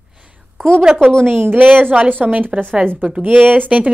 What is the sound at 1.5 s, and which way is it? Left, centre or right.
Speech, right.